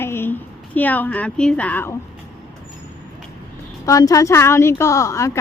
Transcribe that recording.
เที่ยวหาพี่สาว ตอนเช้าๆนี่ก็อากาศ